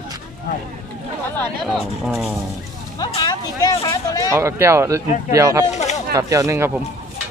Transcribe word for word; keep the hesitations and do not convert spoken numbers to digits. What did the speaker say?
อ๋อ มะพร้าวกี่แก้วคะตัวเล็ก เอาแก้วเดียวครับครับแก้วหนึงครับผม